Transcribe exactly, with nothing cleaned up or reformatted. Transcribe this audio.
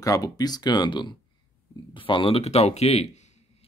Cabo piscando, falando que tá ok.